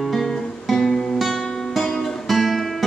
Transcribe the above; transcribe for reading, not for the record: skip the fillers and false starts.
(no speech)